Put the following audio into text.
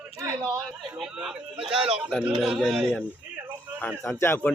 ไม่ใช่หรอก ดันเนินยายเนียน ผ่านศาลเจ้ากวน